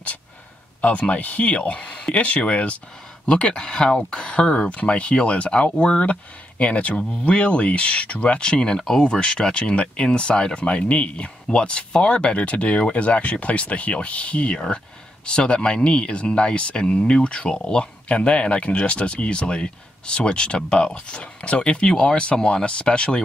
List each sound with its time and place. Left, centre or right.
0.7 s speech: left
1.5 s speech: left
3.3 s speech: left
8.4 s speech: left
18.0 s speech: left